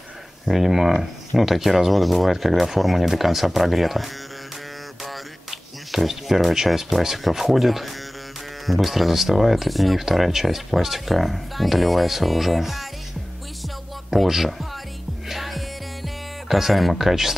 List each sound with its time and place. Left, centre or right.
0.5 s speech: centre
14.1 s speech: centre
15.2 s music: centre